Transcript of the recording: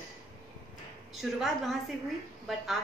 शुरुआत वहाँ से हुई, बट।